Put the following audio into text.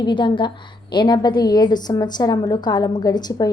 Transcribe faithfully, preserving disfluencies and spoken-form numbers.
ఈ విధంగా ఎనభై ఏడు సంవత్సరములు కాలము గడిచిపోయింది.